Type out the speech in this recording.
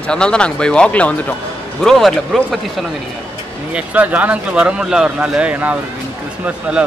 அதனால தான் நாங்கள் பை வாக்கில் வந்துட்டோம். ப்ரோ வரல, ப்ரோ பற்றி சொல்லுங்கள் நீங்கள். நீங்கள் ஆக்சுவலாக ஜான் அங்கிள் வர முடியல அவர்னால, ஏன்னா அவருக்கு கிறிஸ்மஸ்னால.